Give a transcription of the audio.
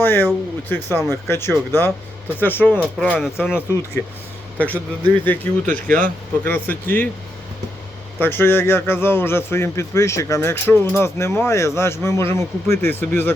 У цих самих качок, да? То це що у нас правильно? Це у нас утки. Так що дивіться, які уточки, а? По красоті. Так що, як я казав уже своїм підписчикам, якщо у нас немає, значить, ми можемо купити і собі.